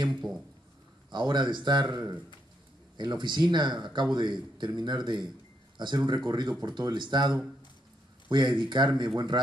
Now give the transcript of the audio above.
Tiempo ahora de estar en la oficina, acabo de terminar de hacer un recorrido por todo el estado. Voy a dedicarme buen rato.